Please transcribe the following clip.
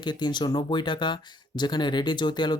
390 টাকা, যেখানে রেডি জ্যোতি আলু।